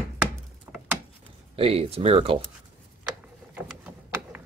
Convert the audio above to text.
Hey, it's a miracle.